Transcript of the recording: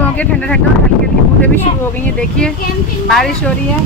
हो गया ठंडा ठंडा और हल्की हल्की बूंदें भी शुरू हो गई हैं। देखिए बारिश हो रही है।